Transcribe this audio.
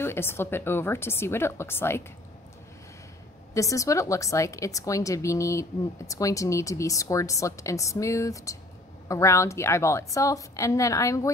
Is flip it over to see what it looks like. This is what it looks like. It's going to need to be scored, slipped, and smoothed around the eyeball itself, and then I'm going